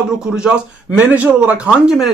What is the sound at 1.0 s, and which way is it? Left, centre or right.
Speech, right.